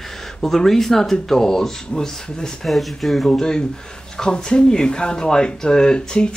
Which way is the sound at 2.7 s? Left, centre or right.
Centre.